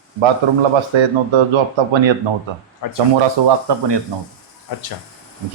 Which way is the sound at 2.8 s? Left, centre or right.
Left.